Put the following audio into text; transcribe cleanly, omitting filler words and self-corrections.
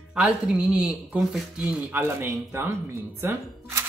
Altri mini confettini alla menta, mints.